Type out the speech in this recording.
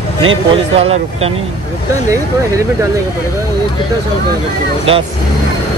नहीं, पुलिस वाला रुकता नहीं। रुकता नहीं, थोड़ा हेलमेट डालने का पड़ेगा। ये कितना साल का है? 10।